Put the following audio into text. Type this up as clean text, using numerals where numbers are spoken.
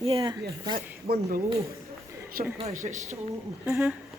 Yeah, that one below. Surprised it's still open.